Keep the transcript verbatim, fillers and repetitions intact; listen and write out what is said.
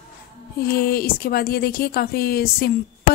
ये इसके बाद ये देखिए काफ़ी सिंपल।